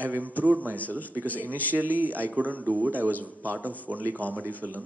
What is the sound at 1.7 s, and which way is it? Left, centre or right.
A man's voice, right.